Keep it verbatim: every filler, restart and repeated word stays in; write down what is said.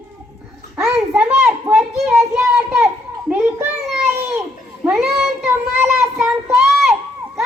आणि समोर पोरगी असल्यावर तर बिलकुल नाही. म्हणून तुम्हाला सांगतोय.